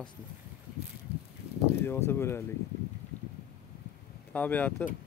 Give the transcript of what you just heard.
Video olsa bo'ladi lekin. Tabiati.